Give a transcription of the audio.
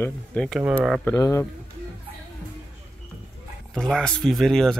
I think I'm gonna wrap it up. The last few videos